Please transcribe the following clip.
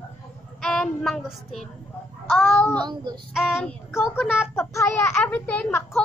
And mangosteen. All Mangosteen. And coconut, papaya, everything.